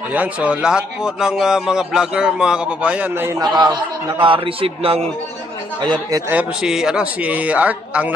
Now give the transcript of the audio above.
Ayan, so lahat po ng mga vlogger, mga kababayan, ay naka-receive ng, ayan, ayan po si Art ang.